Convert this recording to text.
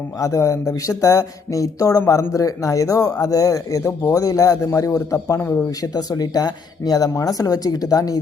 அதை அந்த விஷயத்த நீ இத்தோட மறந்துரு. நான் ஏதோ அதை ஏதோ போதையில் அது மாதிரி ஒரு தப்பான ஒரு விஷயத்த சொல்லிட்டேன். நீ அதை மனசில் வச்சுக்கிட்டு தான் நீ.